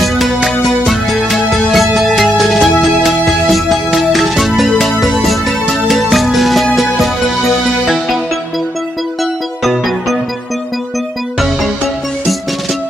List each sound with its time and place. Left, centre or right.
0.0 s music: centre
9.2 s music: centre
11.3 s music: centre